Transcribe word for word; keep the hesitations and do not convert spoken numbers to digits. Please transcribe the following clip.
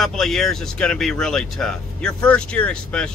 Couple of years, it's gonna be really tough. Your first year especially.